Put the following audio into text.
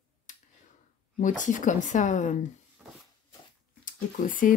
Motif comme ça, écossais.